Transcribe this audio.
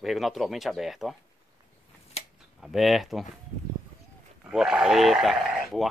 Borrego naturalmente aberto, ó. Aberto. Boa paleta, boa.